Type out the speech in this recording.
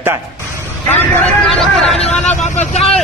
है। वाला वापस जाए।